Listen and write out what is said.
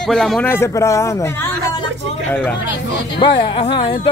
Pues la mona desesperada anda. Vaya, ajá, entonces.